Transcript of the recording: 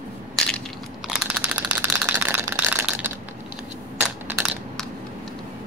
(no speech)